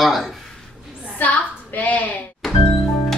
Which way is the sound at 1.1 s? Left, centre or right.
Left.